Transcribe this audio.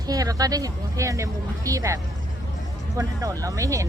เทพแล้วก็ได้เห็นกรุงเทพในมุมที่แบบ บนถนนเราไม่เห็น